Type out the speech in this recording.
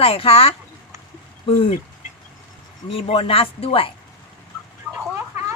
ไหร่คะ ปืด มีโบนัสด้วย ครูครับ